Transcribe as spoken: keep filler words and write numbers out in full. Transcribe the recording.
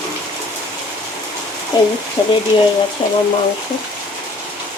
এই রেডি হয়ে গেছে আমার মাংস।